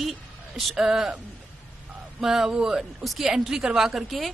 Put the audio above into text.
वो उसकी एंट्री करवा करके।